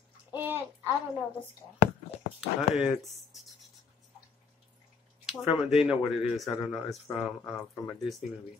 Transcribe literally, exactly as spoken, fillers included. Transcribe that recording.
And I don't know this girl. Uh, it's from, they know what it is. I don't know. It's from uh, from a Disney movie.